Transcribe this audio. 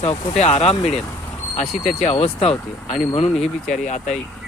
कुठे आराम मिळेल अशी त्याची अवस्था होती. आणि म्हणून ही बिचारी आता.